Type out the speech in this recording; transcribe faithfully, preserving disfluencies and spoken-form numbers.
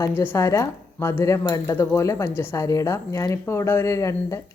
പഞ്ചസാര മധുരം വേണ്ടതുപോലെ പഞ്ചസാര ഇടാം. ഞാനിപ്പോൾ ഇവിടെ ഒരു രണ്ട്.